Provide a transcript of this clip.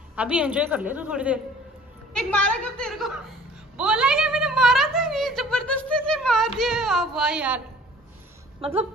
अभी एंजॉय कर ले तू थोड़ी देर। एक मारा कब तेरे को? बोला ही मैंने मारा था नहीं, जबरदस्ती से मार दिया। आप वाह यार, मतलब।